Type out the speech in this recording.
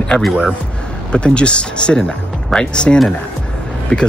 Everywhere, but then just sit in that, right? Stand in that. Because